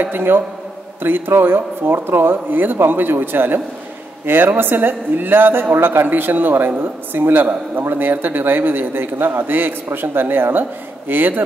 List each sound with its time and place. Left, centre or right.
0.0 s a man's voice: right